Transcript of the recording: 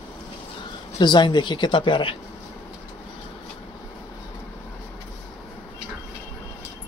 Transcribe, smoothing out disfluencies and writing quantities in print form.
Design देखिए कितना प्यारा है।